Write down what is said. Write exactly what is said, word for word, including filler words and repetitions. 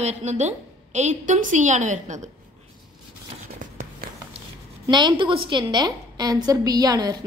വരുന്നത്. എയ്ത്തും സി ആണ് വരുന്നത്. നയൻത്ത് ക്വസ്റ്റ്യന്റെ ആൻസർ ബി ആണ് വരുന്നത്.